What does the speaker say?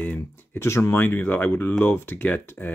It just reminded me that I would love to get